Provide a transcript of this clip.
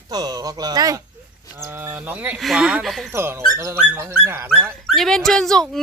Thở hoặc là đây. Nó nghẹn quá, nó không thở nổi, nó dần dần nó sẽ nhả ra ấy. Như bên chuyên dụng.